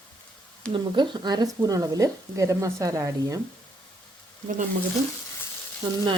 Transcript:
നമുക്ക് അര സ്പൂൺ അളവിൽ ഗരം മസാല ആഡ് ചെയ്യാം. അപ്പം നമുക്കിത് നന്നായി.